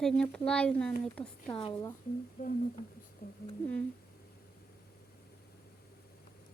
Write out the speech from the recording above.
Ти неправильно не поставила. Все правильно там поставила.